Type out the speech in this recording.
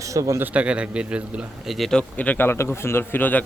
550 টাকায় থাকবে এই ড্রেসগুলো। এই যে এটার কালারটা খুব সুন্দর, ফিরোজা।